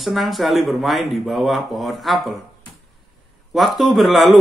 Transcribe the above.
Senang sekali bermain di bawah pohon apel. Waktu berlalu.